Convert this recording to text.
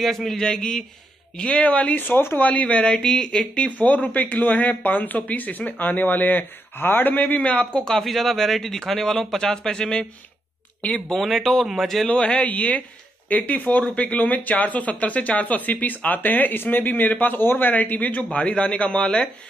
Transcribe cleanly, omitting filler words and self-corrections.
मिल जाएगी। ये वाली सॉफ्ट वाली वैरायटी 84 रुपए किलो है, 500 पीस इसमें आने वाले हैं। हार्ड में भी मैं आपको काफी ज्यादा वैरायटी दिखाने वाला हूं 50 पैसे में। ये बोनेटो और मजेलो है, ये 84 रुपए किलो में 470 से 480 पीस आते हैं। इसमें भी मेरे पास और वैरायटी भी है जो भारी दाने का माल है।